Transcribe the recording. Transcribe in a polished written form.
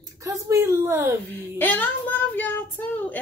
Because we love you. And I love y'all too.